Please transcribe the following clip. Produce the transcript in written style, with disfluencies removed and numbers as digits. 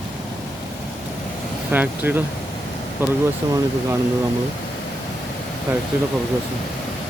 ഫാക്ടറിയുടെ പുറകുവശമാണ് ഇപ്പോൾ കാണുന്നത് നമ്മൾ. ഫാക്ടറിയുടെ പുറകുവശം.